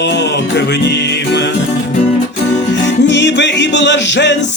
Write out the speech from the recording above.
В нім, ніби і блаженство.